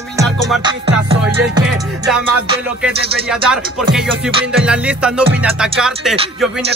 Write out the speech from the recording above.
Como artista soy el que da más de lo que debería dar, porque yo sí brindo en la lista, no vine a atacarte, yo vine.